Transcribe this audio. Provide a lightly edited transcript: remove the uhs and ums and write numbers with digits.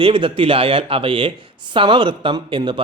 വിധത്തിലായാൽ അവയെ സമവൃത്തം എന്ന്.